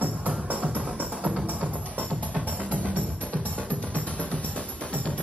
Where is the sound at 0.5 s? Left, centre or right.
Right.